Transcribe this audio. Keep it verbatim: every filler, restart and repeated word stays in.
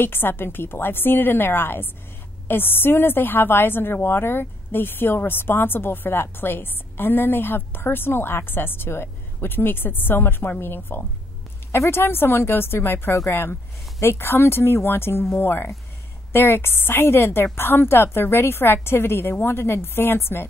Wakes up in people. I've seen it in their eyes. As soon as they have eyes underwater, they feel responsible for that place, and then they have personal access to it, which makes it so much more meaningful. Every time someone goes through my program, they come to me wanting more. They're excited, they're pumped up, they're ready for activity, they want an advancement.